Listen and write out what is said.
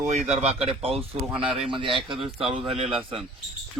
विदर्भाकडे पाऊस सुरू होणार आहे, म्हणजे एकादश चालू झालेला असन.